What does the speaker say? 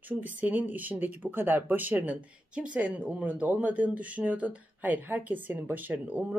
Çünkü senin işindeki bu kadar başarının kimsenin umurunda olmadığını düşünüyordun. Hayır, herkes senin başarının umurunda.